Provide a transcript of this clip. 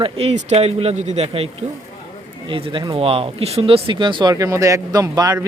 এই স্টাইলগুলো যদি দেখাই একটু, এই যে দেখেন, ওয়াও, কি সুন্দর সিকোয়েন্স ওয়ার্কের মধ্যে একদম বারবি।